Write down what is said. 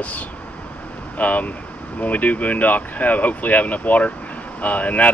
When we do boondock, hopefully have enough water, and